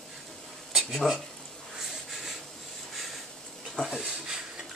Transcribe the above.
Nice.